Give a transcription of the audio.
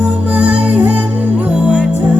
ไม่เห็นดวงใจ